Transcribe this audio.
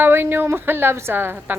Gawin nyo, mga loves, ah.